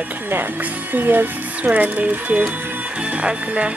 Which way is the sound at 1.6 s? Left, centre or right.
Right.